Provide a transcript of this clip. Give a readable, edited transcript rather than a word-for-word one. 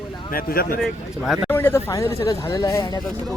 नाही, तुझ्यात नाही. म्हणजे आता फायनली सगळं झालेलं आहे आणि आता सगळं.